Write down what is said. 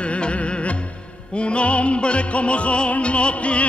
Un hombre como yo no tiene.